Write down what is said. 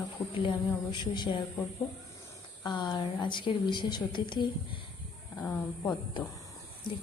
ফুটলে আমি অবশ্যই শেয়ার করব। আর আজকের বিশেষ অতিথি পদ্ম।